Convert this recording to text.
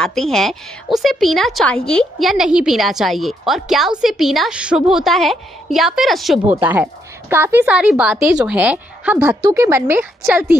आते हैं उसे पीना चाहिए या नहीं पीना चाहिए, और क्या उसे पीना शुभ होता है या फिर अशुभ होता है। काफी सारी बातें जो हैं हम भक्तों के मन में चलती।